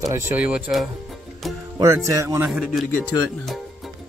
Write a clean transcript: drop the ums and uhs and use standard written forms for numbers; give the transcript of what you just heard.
Thought I'd show you where it's at, what I had to do to get to it.